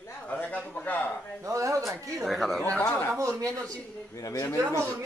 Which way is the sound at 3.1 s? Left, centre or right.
Right.